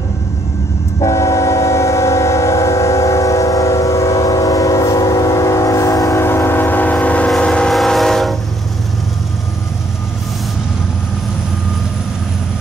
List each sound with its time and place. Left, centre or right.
1.0 s train: left
6.1 s train: left; by 8.4 s centre